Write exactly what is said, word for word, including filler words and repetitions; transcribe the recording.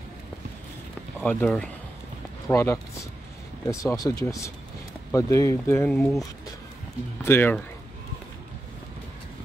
Other products and sausages, but they then moved there.